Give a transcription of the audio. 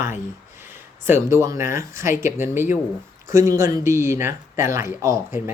เสริมดวงนะ ใครเก็บเงินไม่อยู่ คือเงินดีนะ แต่ไหลออกเห็นไหม